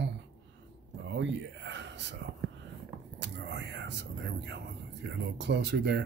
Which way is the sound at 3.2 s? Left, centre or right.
Right.